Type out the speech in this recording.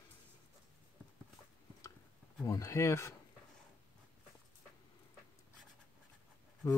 1/2.